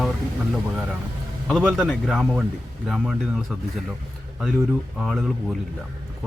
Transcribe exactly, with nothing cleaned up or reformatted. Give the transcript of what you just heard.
എല്ലാവർക്കും നല്ല ഉപകാരമാണ്. അതുപോലെ തന്നെ ഗ്രാമവണ്ടി ഗ്രാമവണ്ടി നിങ്ങൾ ശ്രദ്ധിച്ചല്ലോ, അതിലൊരു ആളുകൾ പോലില്ല.